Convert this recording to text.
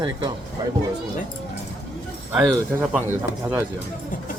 하니까 많이 먹어요, 네? 아유, 테사빵 이거 한번 사줘야지.